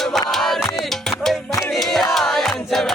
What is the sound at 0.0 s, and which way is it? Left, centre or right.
Music, centre.